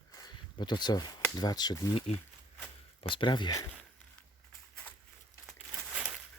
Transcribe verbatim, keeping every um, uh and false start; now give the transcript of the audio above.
Bo to co, dwa, trzy dni i po sprawie.